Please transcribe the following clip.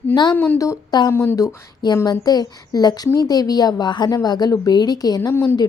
ನಾ ಮುಂದು ತಾ ಮುಂದು ಎಂಬಂತೆ ಲಕ್ಷ್ಮೀದೇವಿಯ ವಾಹನವಾಗಲು ಬೇಡಿಕೆಯನ್ನು ಮುಂದಿಡ್ತಾರೆ.